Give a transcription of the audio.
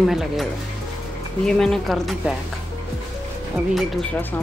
में लगे हुए। ये मैंने कर दी पैक, अभी ये दूसरा सामान।